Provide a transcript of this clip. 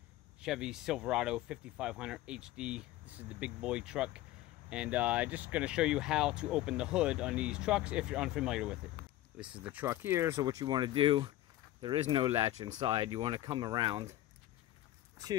Chevy Silverado 5500 HD. This is the big boy truck, and I'm just going to show you how to open the hood on these trucks if you're unfamiliar with it. This is the truck here, so what you want to do, there is no latch inside. You want to come around to